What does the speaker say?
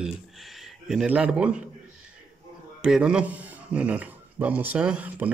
el árbol, pero no, no, no, no. Vamos a poner.